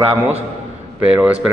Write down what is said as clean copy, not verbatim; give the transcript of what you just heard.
Ramos, pero esperemos.